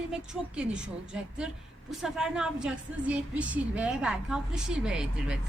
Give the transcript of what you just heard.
İlmek çok geniş olacaktır. Bu sefer ne yapacaksınız? 70 ilmeğe, belki 60 ilmeğe indirmek.